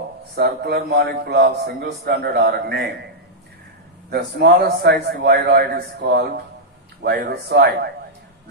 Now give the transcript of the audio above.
Circular molecule of single stranded RNA. The smallest sized viroid is called virusoid.